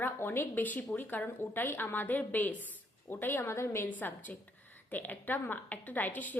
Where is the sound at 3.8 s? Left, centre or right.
Left.